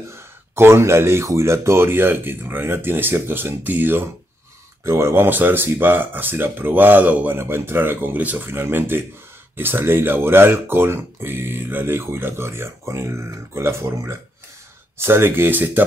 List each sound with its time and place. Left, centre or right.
0.1 s speech: right
4.8 s speech: right
8.5 s speech: right